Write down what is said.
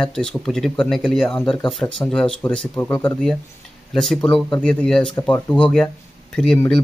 तो इसको पॉजिटिव करने के लिए अंदर का फ्रैक्शन जो है उसको रेसिप्रोकल कर दिया, रेसिप्रोकल कर दिया तो यह इसका पावर 2 हो गया। फिर ये मिडिल।